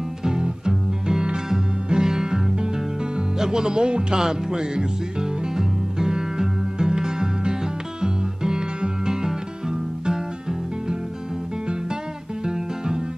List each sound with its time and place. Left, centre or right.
0.2 s music: right
3.3 s speech: centre
4.1 s music: centre
12.4 s music: right